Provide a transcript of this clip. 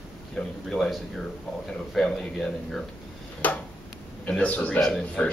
You know, you realize that you're all kind of a family again, and you're And this was that first.